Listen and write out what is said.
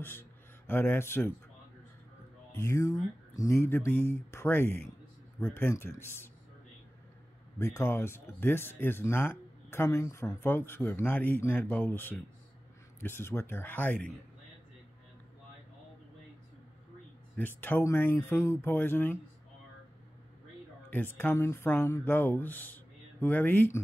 Of that soup. You need to be praying repentance, because this is not coming from folks who have not eaten that bowl of soup. This is what they're hiding. This ptomaine food poisoning is coming from those who have eaten.